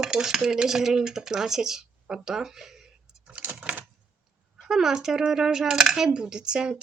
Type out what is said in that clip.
Коштує десь гривень 15. Ото. Фломастер рожевий, хай буде це.